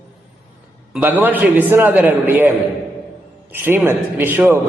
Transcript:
பகவான் ஸ்ரீ விஸ்வநாதர் அருளிய ஸ்ரீமத் விஸ்வ.